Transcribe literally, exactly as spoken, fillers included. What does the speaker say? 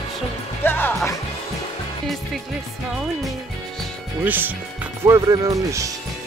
Да! I stigli smo u Niš. U Niš? Какво е време у Niš?